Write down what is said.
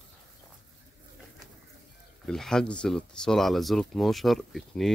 للحجز الاتصال على 012 2.